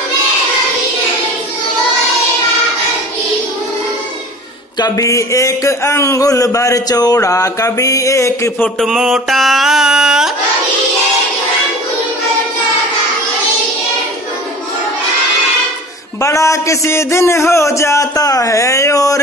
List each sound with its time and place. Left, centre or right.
4.7 s speech: left
5.0 s a man's voice: left
8.8 s mantra: centre
16.2 s a man's voice: left